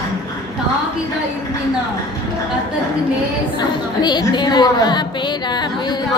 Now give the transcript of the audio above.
தாவீதா இருந்தீன்னா கர்த்தருக்கு நேசம்.